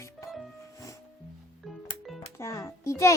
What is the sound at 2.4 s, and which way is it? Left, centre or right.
Speech, left.